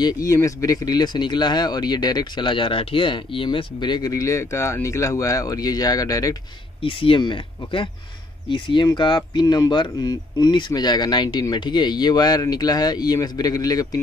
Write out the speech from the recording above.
ये EMS brake relay से निकला है और ये डायरेक्ट चला जा रहा है, ठीक है। EMS brake relay का निकला हुआ है और ये जाएगा डायरेक्ट ECM में, ओके। ECM का पिन नंबर 19 में जाएगा, 19 में, ठीक है। ये वायर निकला है EMS brake relay के पिन।